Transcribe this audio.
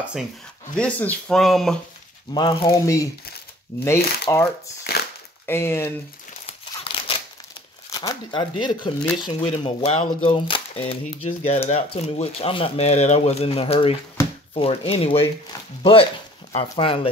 This is from my homie Nate Artz, and I did a commission with him a while ago, and he just got it out to me, which I'm not mad at. I wasn't in a hurry for it anyway, but I finally